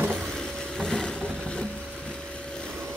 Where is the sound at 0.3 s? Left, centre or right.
Centre.